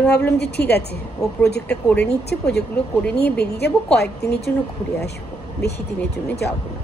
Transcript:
ভাবলাম যে ঠিক আছে, ও প্রজেক্টটা করে নিচ্ছে, প্রজেক্টগুলো করে নিয়ে বেরিয়ে যাবো, কয়েকদিনের জন্য ঘুরে আসবো, বেশি দিনের জন্য যাবো না।